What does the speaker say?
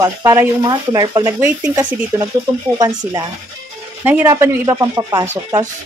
Para yung mga customer, pag nag-waiting kasi dito, nagtutumpukan sila. Nahirapan yung iba pang papasok. Tapos,